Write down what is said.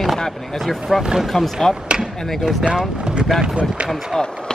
Happening as your front foot comes up and then goes down, your back foot comes up.